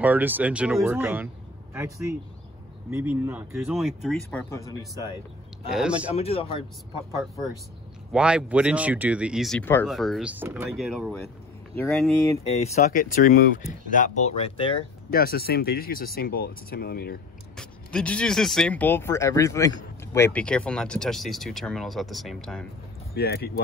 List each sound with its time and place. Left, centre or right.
0.0 s speech: centre
2.9 s speech: centre
5.7 s speech: centre
6.1 s speech: centre
8.1 s speech: centre
12.4 s speech: left
15.0 s speech: left
17.6 s speech: centre
23.1 s speech: left